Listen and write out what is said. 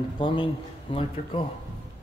Plumbing, electrical.